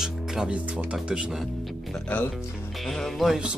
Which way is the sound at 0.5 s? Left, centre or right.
Right.